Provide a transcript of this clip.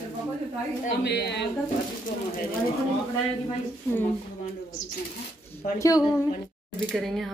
क्या हुआ मम्मी? अभी करेंगे।